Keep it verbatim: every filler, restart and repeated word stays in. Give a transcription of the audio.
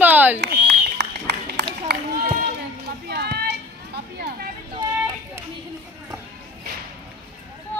বল।